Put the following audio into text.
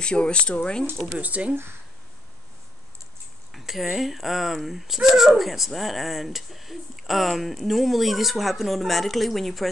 If you're restoring or boosting. Okay, so let's just cancel that, and normally this will happen automatically when you press.